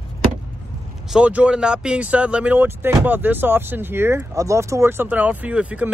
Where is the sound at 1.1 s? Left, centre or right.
Centre.